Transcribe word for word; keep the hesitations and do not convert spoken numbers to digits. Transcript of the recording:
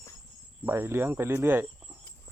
ใบเลี้ยงไปเรื่อยๆ